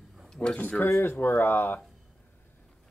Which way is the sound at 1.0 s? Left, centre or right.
Left.